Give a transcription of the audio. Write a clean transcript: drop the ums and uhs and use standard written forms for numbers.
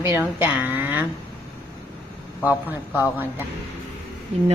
พี่น้องจ๋า ขอผักกอก่อนจ้ะ